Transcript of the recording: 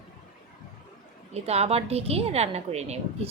এই তো আবার ঢেকে রান্না করে নেব।